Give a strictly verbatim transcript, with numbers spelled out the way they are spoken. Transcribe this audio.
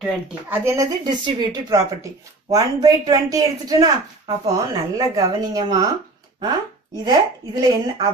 twenty. அது என்னது? Distributive property. One by twenty எடுத்துட்டேன்னா அப்போ நல்லா கவனிங்கம்மா. இதை இதுல என்ன?